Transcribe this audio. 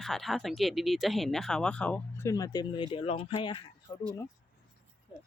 ค่ะ ถ้าสังเกตดีๆจะเห็นนะคะ ว่าเขาขึ้นมาเต็มเลย เดี๋ยวลองให้อาหารเขาดูเนาะ